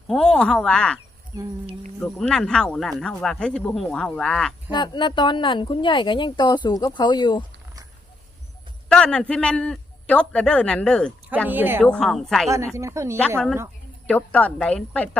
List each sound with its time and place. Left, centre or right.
0.1 s speech: centre
1.3 s speech: centre
2.0 s speech: centre
4.7 s speech: centre
8.9 s speech: centre
11.4 s speech: centre
11.8 s speech: centre
12.7 s speech: centre
14.1 s speech: centre